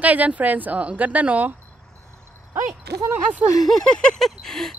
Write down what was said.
Kayo dyan, friends. Oh, ang ganda, no? Ay, nasaan ang aso?